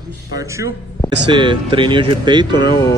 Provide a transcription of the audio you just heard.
Partiu? Esse treininho de peito, né? O